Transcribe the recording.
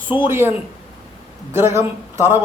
சூரியன் கிரகம்.